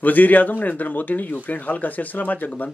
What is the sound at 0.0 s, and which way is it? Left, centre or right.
Speech, left.